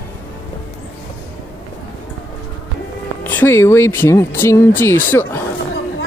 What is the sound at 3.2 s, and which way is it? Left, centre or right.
Speech, centre.